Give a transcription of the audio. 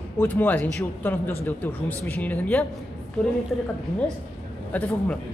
U tmuɛzin ci uṭṭan, ur ten-d-iwṭi ujum smicin 100. Tura ṭṭariqa deg nnas, ad tafem.